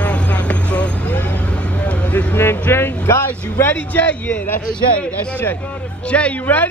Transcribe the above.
This name Jay? Guys, you ready, Jay? Yeah, that's Jay. That's Jay. Jay, you ready?